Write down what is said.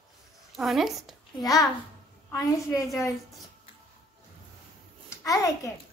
Honest? Yeah, honest result. I like it.